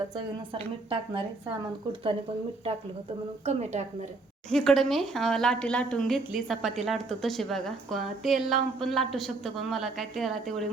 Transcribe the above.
चवीनुसार मीठ टाकणार आहे. सामान कुटताना पण मीठ टाकलं होतं म्हणून कमी टाकणार आहे. इकडं मी लाटी लाटून घेतली, चपाती लाटतो तशी बघा. तेल लावून पण लाटू शकतो, पण मला काय तेला तेवढी.